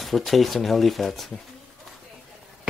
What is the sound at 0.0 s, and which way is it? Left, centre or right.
Speech, centre.